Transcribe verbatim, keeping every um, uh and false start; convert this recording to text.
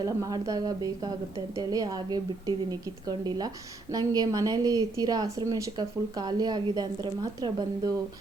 ಮಾಡಿದಾಗ ಬೇಕಾಗುತ್ತೆ ಅಂತೇಳಿ ಹಾಗೆ ಬಿಟ್ಟಿದ್ದೀನಿ, ಕಿತ್ಕೊಂಡಿಲ್ಲ. ನನಗೆ ಮನೇಲಿ ತೀರಾ ಹಸಿರು ಮೆಣ್ಸಿನ್ಕಾಯಿ ಫುಲ್ ಖಾಲಿ ಆಗಿದೆ ಅಂದರೆ ಮಾತ್ರ ಬಂದು.